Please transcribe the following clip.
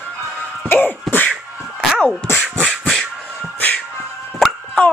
Ow!